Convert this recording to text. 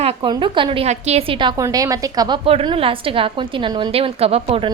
ಹಾಕ್ಕೊಂಡು ನೋಡಿ ಅಕ್ಕಿ ಹಸಿಟ್ಟು ಹಾಕೊಂಡೆ. ಮತ್ತು ಕಬಾಬ್ ಪೌಡ್ರನ್ನು ಲಾಸ್ಟಿಗೆ ಹಾಕೊತೀನಿ ನಾನು, ಒಂದೇ ಒಂದು ಕಬಾಬ್ ಪೌಡ್ರನ್ನ.